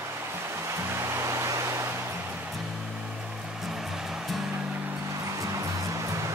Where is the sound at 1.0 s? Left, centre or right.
Right.